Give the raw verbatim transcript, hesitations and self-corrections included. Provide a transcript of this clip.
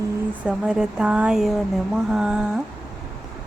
समर्थाय नमः.